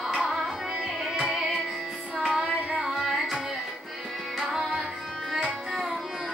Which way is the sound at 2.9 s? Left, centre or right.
Centre.